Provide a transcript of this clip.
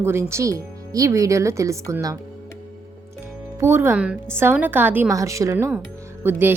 గురించి ఈ వీడియోలో తెలుసుకుందాం. పూర్వం శౌనకాది మహర్షులను ఉద్దేశించి.